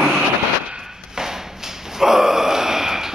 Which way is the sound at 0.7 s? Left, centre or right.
Centre.